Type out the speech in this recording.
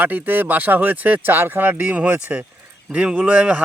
মাটিতে বাসা হয়েছে, চারখানা ডিম হয়েছে। ডিমগুলো আমি।